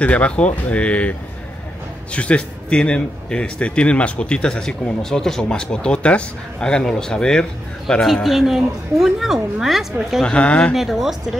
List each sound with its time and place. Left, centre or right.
0.0 s speech: centre
2.1 s a man's voice: centre
8.1 s speech: centre
10.2 s a man's voice: centre
10.7 s speech: centre